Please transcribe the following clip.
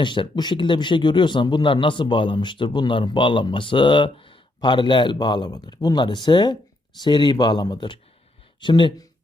Gençler, bu şekilde bir şey görüyorsan bunlar nasıl bağlanmıştır? Bunların bağlanması paralel bağlamadır. Bunlar ise seri bağlamadır. Şimdi.